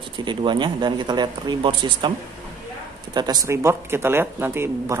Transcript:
CD2 nya dan kita lihat reboot system. Kita tes reboot, kita lihat nanti.